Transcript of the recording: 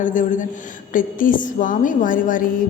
దేవుడు కానీ ప్రతి స్వామి వారి వారి.